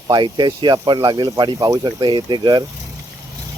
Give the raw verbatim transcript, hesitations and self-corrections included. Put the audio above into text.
पायथ्याशी आपण लागलेलं पाणी पाहू शकता. हे ते घर.